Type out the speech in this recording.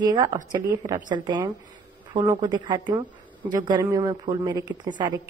और चलिए फिर अब चलते हैं, फूलों को दिखाती हूँ जो गर्मियों में फूल मेरे कितने सारे।